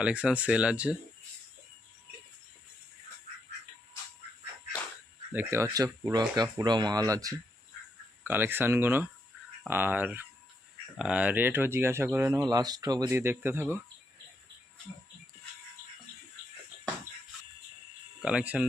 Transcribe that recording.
Collection sell আছে, দেখতে পাচ্ছ পুরো পুরো মাল আছে কালেকশানগুলো। আর রেটও জিজ্ঞাসা করে নাও, লাস্ট অবধি দেখতে থাকো। কালেকশান।